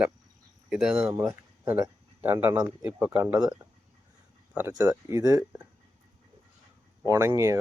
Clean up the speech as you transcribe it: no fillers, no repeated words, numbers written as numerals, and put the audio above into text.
ഇതാണ് നമ്മൾ രണ്ടെണ്ണം ഇപ്പോൾ കണ്ടത് പറിച്ചത്. ഇത് ഉണങ്ങിയ.